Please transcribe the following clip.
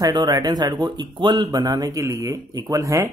Side और right hand side को equal बनाने के लिए, इक्वल है।